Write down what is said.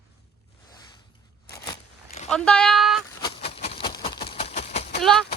언더야! 일로와.